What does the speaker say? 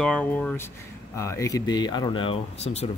Star Wars. It could be, I don't know, some sort of